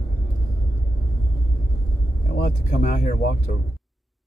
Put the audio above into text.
And we'll have to come out here and walk to.